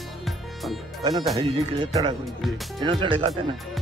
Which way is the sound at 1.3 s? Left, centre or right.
Right.